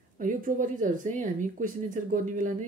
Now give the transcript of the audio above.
यो प्रोपर्टिजहरू चाहिँ हामी question answer गर्ने बेला नै।